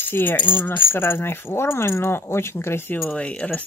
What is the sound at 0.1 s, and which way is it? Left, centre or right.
Speech, left.